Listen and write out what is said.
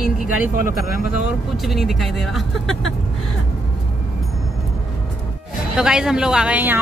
इनकी गाड़ी फॉलो कर रहे हैं बस, और कुछ भी नहीं दिखाई दे रहा। तो गाइज हम लोग आ गए हैं यहाँ।